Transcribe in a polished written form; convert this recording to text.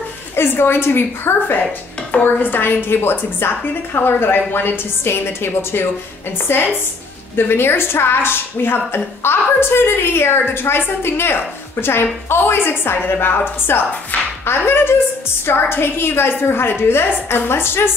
is going to be perfect for his dining table. It's exactly the color that I wanted to stain the table to. And since the veneer is trash, we have an opportunity here to try something new, which I am always excited about. So I'm gonna just start taking you guys through how to do this, and let's just